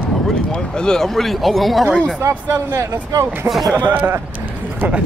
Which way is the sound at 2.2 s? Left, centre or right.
Right.